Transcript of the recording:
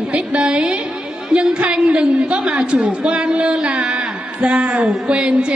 Tích đấy. Nhưng Khanh đừng có mà chủ quan lơ là. Dạ. Ngủ quên trên.